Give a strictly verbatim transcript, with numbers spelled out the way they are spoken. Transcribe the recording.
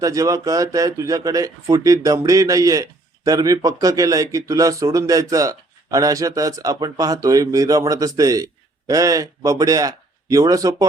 आता जेव्हा कळत आहे तुझ्याकडे फुटी दमडी नाहीये, तर मी पक्क केलंय की तुला सोडून द्यायचं. आणि अशातच आपण पाहतोय मीरा म्हणत असते, ए बबड्या, एवढं सोपं.